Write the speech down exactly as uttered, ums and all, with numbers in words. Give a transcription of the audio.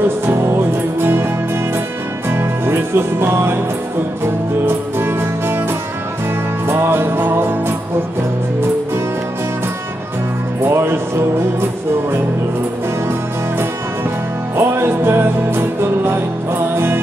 Saw you with a smile so tender, my heart was captured, my soul surrendered. I spent the lifetime.